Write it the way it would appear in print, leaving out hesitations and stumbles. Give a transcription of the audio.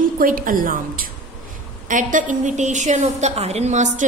Quite alarmed. At the invitation of the iron master.